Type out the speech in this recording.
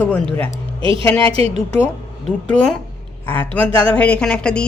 বন্ধুরা, এইখানে আছে দুটো দুটো, আর তোমার দাদা ভাইয়ের এখানে একটা দিয়ে।